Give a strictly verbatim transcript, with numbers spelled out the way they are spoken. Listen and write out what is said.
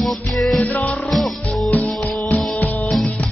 Piedra rojo.